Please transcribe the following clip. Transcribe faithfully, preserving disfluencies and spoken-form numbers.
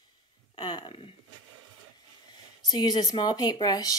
Um, so use a small paintbrush.